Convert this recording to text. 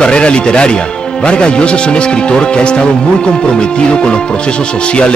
Carrera literaria, Vargas Llosa es un escritor que ha estado muy comprometido con los procesos sociales.